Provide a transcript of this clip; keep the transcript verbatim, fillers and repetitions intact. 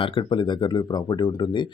నార్కట్పల్లి దగ్గరలో ఈ ప్రాపర్టీ ఉంటుంది.